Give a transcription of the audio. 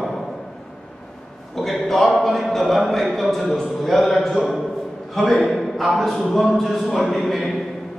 Okay, torque પણ એક દબાણનો એકમ છે દોસ્તો, યાદ રાખજો. હવે આપણે શોધવાનું છે શું અલ્ટિમેટ?